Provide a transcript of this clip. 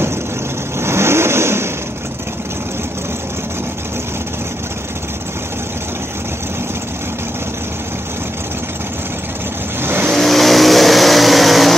(no speech)